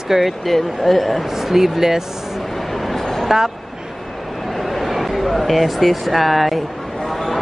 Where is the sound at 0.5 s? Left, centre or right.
Centre.